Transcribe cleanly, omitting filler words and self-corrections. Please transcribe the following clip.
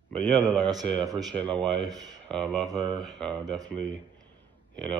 But yeah, like I said, I appreciate my wife. I love her. Definitely, you know.